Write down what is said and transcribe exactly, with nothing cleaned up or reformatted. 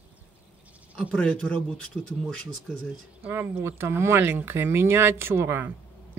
А про эту работу что ты можешь рассказать? Работа маленькая, миниатюра.